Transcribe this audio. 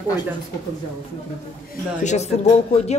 Ой, да, сколько взяла, смотрите. Да, сейчас футболку одел.